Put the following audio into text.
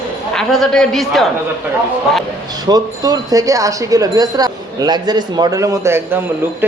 8,000 টাকা ডিসকাউন্ট। 8,000 টাকা ডিসকাউন্ট। 70 থেকে 80 কিলো। ভিউয়ার্সরা, লাক্সারিস মডেলের মতো একদম লুকটা।